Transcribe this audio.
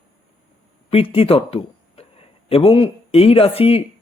পিতৃতত্ত্ব। এবং এই রাশি